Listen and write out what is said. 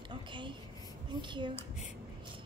Okay, thank you.